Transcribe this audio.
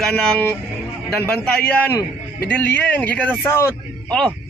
Kanang Daanbantayan, Medellin, gikan sa South. Oh.